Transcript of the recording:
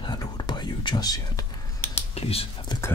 Handled by you just yet. Please have the